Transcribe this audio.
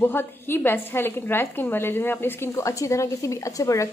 बहुत ही बेस्ट है, लेकिन ड्राई स्किन वाले जो है अपनी स्किन को अच्छी तरह किसी भी अच्छे प्रोडक्ट।